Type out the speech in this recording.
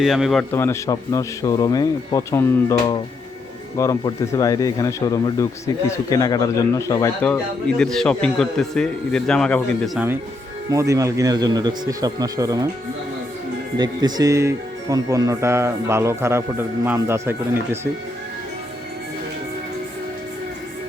আমি বর্তমানে স্বপ্ন শোরুমে, প্রচণ্ড গরম পড়তেছে বাইরে, এখানে শোরুমে ঢুকছি কিছু কেনাকাটার জন্য। সবাই তো ঈদের শপিং করতেছে, ঈদের জামা কাপড় কিনতেছে। আমি মুদিমাল কেনার জন্য ঢুকছি স্বপ্ন শোরুমে। দেখতেছি কোন পণ্যটা ভালো খারাপ, ওটার মান যাচাই করে নিতেছি।